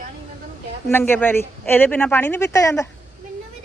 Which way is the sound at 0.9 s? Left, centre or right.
Centre.